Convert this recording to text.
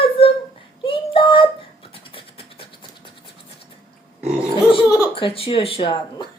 Lazım. İmdat. Kaçıyor şu an.